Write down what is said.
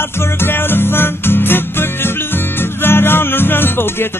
For a barrel of fun to put the blues right on the run. Forget the